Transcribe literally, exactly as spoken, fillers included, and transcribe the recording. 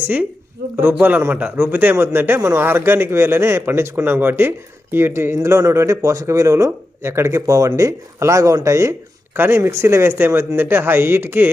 రుబ్బాలన్నమాట. రుబ్బితే ఏమవుతుందంటే మనం ఆర్గానిక్ వేలోనే పండించుకున్నాం కాబట్టి ఈ ఇందులో ఉన్నటువంటి పోషక విలువలు ఎక్కడికి పోవండి, అలాగే ఉంటాయి. కానీ మిక్సీలో వేస్తే ఏమవుతుందంటే ఆ హీట్కి.